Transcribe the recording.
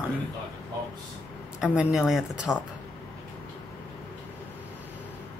And we're nearly at the top.